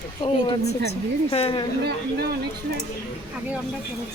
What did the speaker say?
ও আচ্ছা আচ্ছা, হ্যাঁ হ্যাঁ। আমরা অনেক সময় আগে আমরা।